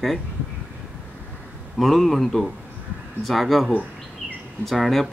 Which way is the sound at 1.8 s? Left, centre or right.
Centre.